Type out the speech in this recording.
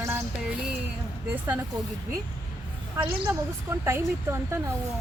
ಅಂತ ಹೇಳಿ ದೇವಸ್ಥಾನಕ್ಕೆ ಹೋಗಿದ್ವಿ. ಅಲ್ಲಿಂದ ಮುಗಿಸ್ಕೊಂಡು ಟೈಮ್ ಇತ್ತು ಅಂತ ನಾವು.